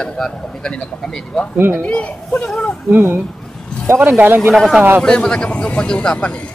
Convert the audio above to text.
Nag-ano kami, kanina pa kami, di ba? Mm. Hindi, kunin mo na. Kaya ako rin galang din ako sa hapon. Problema sa pakiusapan eh.